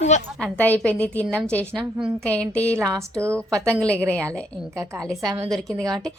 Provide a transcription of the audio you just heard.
అంతా అయిపోయింది, తిన్నాం చేసినాం. ఇంకా ఏంటి లాస్ట్ పతంగులు ఎగరేయాలి. ఇంకా ఖాళీ సమయం దొరికింది కాబట్టి.